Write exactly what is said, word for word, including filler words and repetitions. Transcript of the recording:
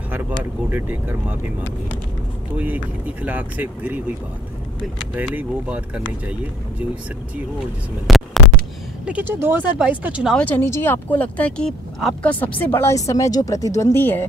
हर बार गोडे टेक कर माफ़ी मांगे तो ये एक इखलाक से गिरी हुई बात है। पहले ही वो बात करनी चाहिए जो सच्ची हो और जिसमें। लेकिन जो दो हज़ार बाईस का चुनाव है चन्नी जी, आपको लगता है कि आपका सबसे बड़ा इस समय जो प्रतिद्वंदी है?